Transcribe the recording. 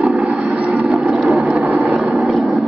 (no speech)